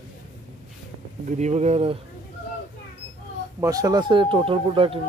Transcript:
गिरी वगैरह माशाल्लाह से टोटल प्रोडक्ट।